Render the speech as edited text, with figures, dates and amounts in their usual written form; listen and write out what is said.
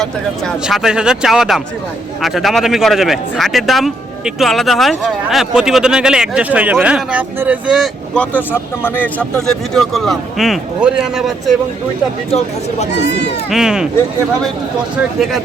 টাকা চার্জ। 27,000 চাওয়া দাম। জি ভাই। আচ্ছা, দামাদামি করা যাবে। হাটের দাম একটু আলাদা হয়, হ্যাঁ, প্রতিবেদনে গেলে অ্যাডজাস্ট হয়ে যাবে। হ্যাঁ। হরিয়ানা আপনার এই যে গত সপ্তাহ, মানে এই সপ্তাহে যে ভিডিও করলাম, হরিয়ানা বাচ্চা এবং দুইটা বিটল খাসির বাচ্চা ছিল। এভাবে একটু দর্শক দেখা।